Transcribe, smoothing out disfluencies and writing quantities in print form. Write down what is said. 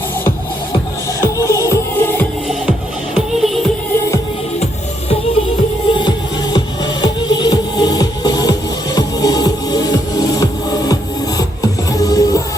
(no speech)